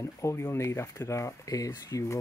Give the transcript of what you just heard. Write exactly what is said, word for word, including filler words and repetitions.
And all you'll need after that is you will